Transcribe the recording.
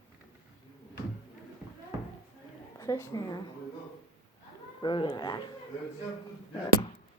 Bu ses ne ya? Böyleler. Evet.